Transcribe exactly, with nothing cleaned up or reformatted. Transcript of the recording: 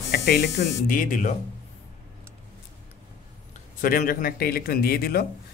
একটা ইলেকট্রন দিয়ে দিল, সোডিয়াম যখন একটা ইলেকট্রন দিয়ে দিল।